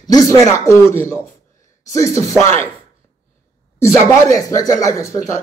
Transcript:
These men are old enough. 65 is about the expected life